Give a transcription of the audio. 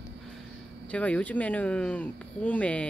제가 요즘에는 봄에